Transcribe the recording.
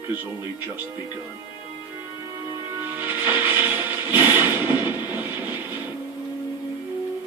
Has only just begun.